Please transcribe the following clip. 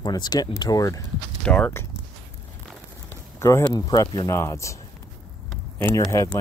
When it's getting toward dark, go ahead and prep your nods and your headlamp.